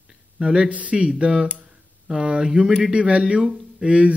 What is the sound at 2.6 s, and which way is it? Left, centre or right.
Speech, centre.